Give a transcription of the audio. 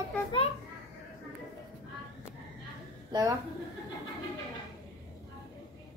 लगा।